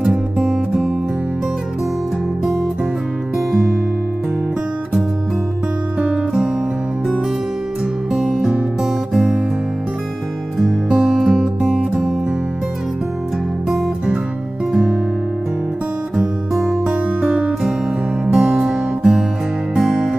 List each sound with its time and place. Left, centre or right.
0.0 s music: centre
8.1 s music: centre
10.6 s music: centre
16.5 s music: centre
17.2 s music: right
18.2 s music: centre